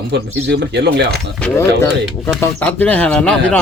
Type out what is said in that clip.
เพิ่นไปซื้อมันเขียนลงแล้ว เออ ก็ต้องตัดอยู่ในหั่นน่ะเนาะพี่น้อง